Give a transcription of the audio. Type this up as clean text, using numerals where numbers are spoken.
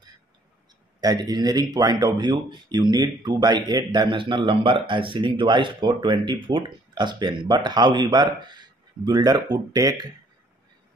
As engineering point of view, you need 2 by 8 dimensional lumber as ceiling joist for 20-foot span. But however, builder would take